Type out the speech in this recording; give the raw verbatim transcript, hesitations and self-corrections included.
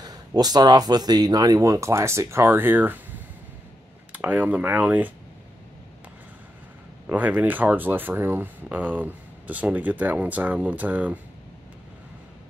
We'll start off with the ninety-one Classic card here. I am the Mountie. I don't have any cards left for him. Um, just wanted to get that one signed one time.